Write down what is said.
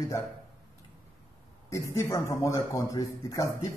That it's different from other countries. It has different.